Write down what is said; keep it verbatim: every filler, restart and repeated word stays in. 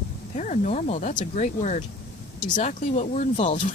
Paranormal, that's a great word. Exactly what we're involved with.